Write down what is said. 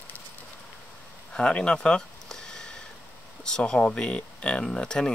Här innanför så har vi en tändning.